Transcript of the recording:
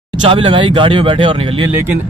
चाबी लगाई, गाड़ी में बैठे और निकल लिए। लेकिन